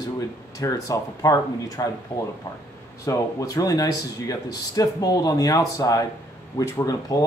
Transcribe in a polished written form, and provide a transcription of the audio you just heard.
It would tear itself apart when you try to pull it apart. So what's really nice is you got this stiff mold on the outside, which we're going to pull.